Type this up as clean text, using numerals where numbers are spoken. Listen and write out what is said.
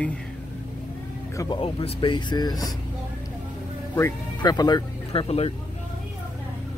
Couple open spaces. Great prep alert, prep alert.